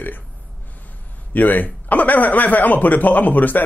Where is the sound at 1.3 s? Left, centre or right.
Left.